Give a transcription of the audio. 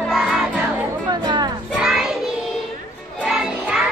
Shiny.